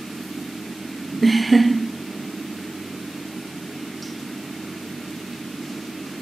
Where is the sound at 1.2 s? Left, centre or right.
Centre.